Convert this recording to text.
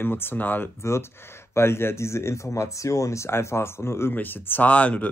Emotional wird, weil ja diese Information nicht einfach nur irgendwelche Zahlen oder